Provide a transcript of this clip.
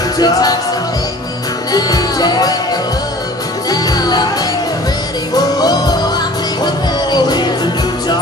Intoxicate me now with your love, and now I think I'm ready. Oh, I think I'm ready now.